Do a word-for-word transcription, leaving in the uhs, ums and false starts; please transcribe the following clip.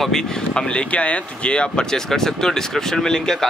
अभी हम लेके आए हैं, तो ये आप परचेस कर सकते हो। डिस्क्रिप्शन में लिंक है।